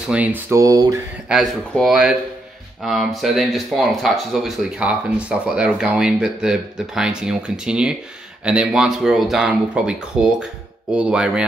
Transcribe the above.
Installed as required. So then just final touches, obviously carpet and stuff like that will go in, but the painting will continue. And then once we're all done, we'll probably caulk all the way around.